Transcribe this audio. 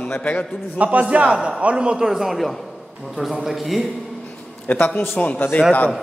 Nós pega tudo junto. Rapaziada, olha o motorzão ali, ó. O motorzão tá aqui. Ele tá com sono, tá deitado.